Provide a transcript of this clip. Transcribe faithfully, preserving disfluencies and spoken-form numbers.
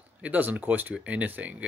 It doesn't cost you anything.